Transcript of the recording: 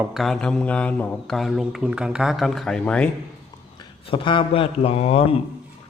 กับการทำงานเหมาะกับการลงทุนการค้าการขายไหม สภาพแวดล้อม